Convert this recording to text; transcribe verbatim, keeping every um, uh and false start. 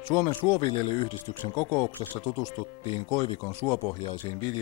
Suomen suoviljelyyhdistyksen kokouksessa tutustuttiin koivikon suopohjaisiin.